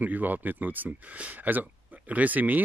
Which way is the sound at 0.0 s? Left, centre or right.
Right.